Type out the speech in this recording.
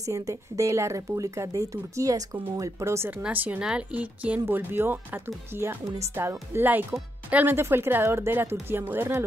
Presidente de la República de Turquía, es como el prócer nacional y quien volvió a Turquía un estado laico. Realmente fue el creador de la Turquía moderna.